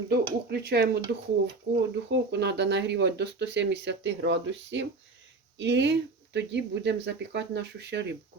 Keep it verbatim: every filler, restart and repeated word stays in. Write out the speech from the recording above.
Включаємо духовку. Духовку треба нагрівати до ста сімдесяти градусів. І тоді будемо запікати нашу ще рибку.